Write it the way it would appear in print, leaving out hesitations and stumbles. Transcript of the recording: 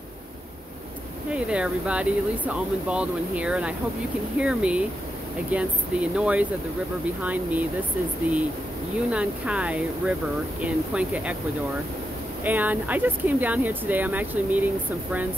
Hey there everybody, Lisa Ullman Baldwin here, and I hope you can hear me against the noise of the river behind me. This is the Yununcay River in Cuenca, Ecuador. And I just came down here today. I'm actually meeting some friends.